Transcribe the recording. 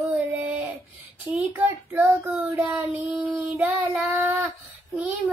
చీకట్లో కూడా నీడలా నీ.